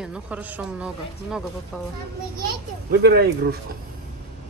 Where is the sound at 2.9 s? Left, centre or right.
Right.